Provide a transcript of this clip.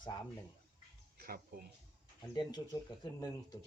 31 ครับผม อันเด่นสุดๆก็คือ1ตัว